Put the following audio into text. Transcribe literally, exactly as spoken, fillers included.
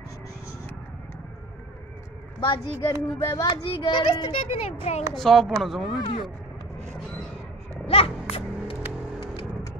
बाजीगर हूँ मैं बाजीगर। दे देने ट्रायंगल। सौ पौना जाऊं वीडियो। ले।